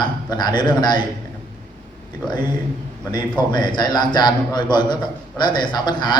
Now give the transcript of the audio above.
ปัญหาในเรื่องใดนะครับ คิดว่า วันนี้พ่อแม่ใช้ล้างจานบ่อยๆก็แล้วแต่สามปัญหา